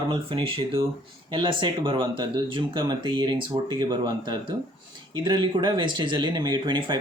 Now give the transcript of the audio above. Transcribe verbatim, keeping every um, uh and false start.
Normal finish ಇದು ಎಲ್ಲ set ಬರುವಂಥದ್ದು. ಜುಮ್ಕ ಮತ್ತು ಇಯರಿಂಗ್ಸ್ ಒಟ್ಟಿಗೆ ಬರುವಂಥದ್ದು. ಇದರಲ್ಲಿ ಕೂಡ ವೇಸ್ಟೇಜಲ್ಲಿ ನಿಮಗೆ ಟ್ವೆಂಟಿ ಫೈವ್.